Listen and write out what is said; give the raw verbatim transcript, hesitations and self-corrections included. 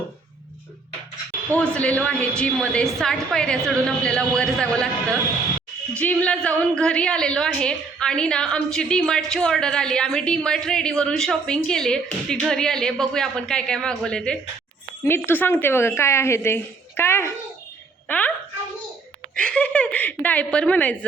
पोहोचलेलो आहे जिममध्ये. साठ पायऱ्या चढून आपल्याला वर जावं लागतं. जिमला जाऊन घरी आलेलो आहे आणि ना आमची डीमार्टची ऑर्डर आली. आम्ही डीमार्ट रेडीवरून शॉपिंग केली, ती घरी आले. बघूया आपण काय काय मागवले ते. नीत तू सांगते बघा काय आहे ते. काय आ डायपर म्हणायचं.